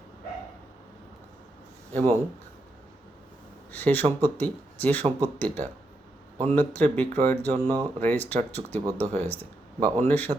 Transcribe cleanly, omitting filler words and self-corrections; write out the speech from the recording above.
এবং সেই সম্পত্তি যে সম্পত্তিটা অন্যত্র বিক্রয়ের জন্য রেজিস্টার্ড চুক্তিবদ্ধ হয়েছে বা অন্যের সাথে।